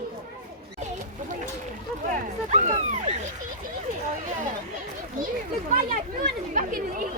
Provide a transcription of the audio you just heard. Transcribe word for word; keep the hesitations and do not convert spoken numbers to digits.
Look, I feel it back in.